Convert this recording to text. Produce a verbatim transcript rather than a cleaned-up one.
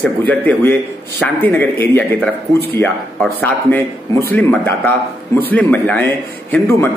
से गुजरते हुए शांतिनगर एरिया की तरफ कूच किया और साथ में मुस्लिम मतदाता, मुस्लिम महिलाएं, हिंदू मतदाता।